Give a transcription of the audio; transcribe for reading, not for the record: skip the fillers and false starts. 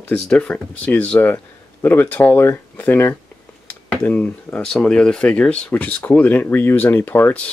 It's different. See, he's a little bit taller, thinner than some of the other figures, which is cool. They didn't reuse any parts.